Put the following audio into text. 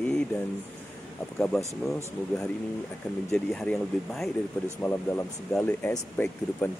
Dan apa khabar semua? Semoga hari ini akan menjadi hari yang lebih baik daripada semalam dalam segala aspek kehidupan.